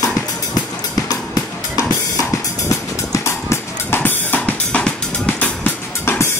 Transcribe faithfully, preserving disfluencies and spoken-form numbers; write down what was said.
(no speech)